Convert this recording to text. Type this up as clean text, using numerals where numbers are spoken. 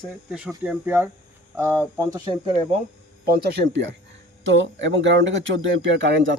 63 ampere, 50 ampere এবং 50 ampere. তো এবং গ্রাউন্ডে 14 এম্পিয়ার কারেন্ট যাচ্ছে।